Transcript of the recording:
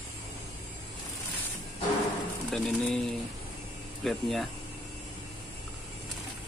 Dan ini blade-nya.